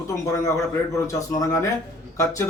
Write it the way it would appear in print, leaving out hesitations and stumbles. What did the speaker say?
ప్రభుత్వం పరంగా కూడా ప్రైవేట్ పరంగా చేస్తున్నారు. కానీ ఖచ్చితంగా.